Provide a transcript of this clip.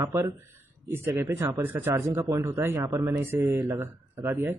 पर इस जगह पे जहाँ पर इसका चार्जिंग का पॉइंट होता है, यहाँ पर मैंने इसे लगा दिया है।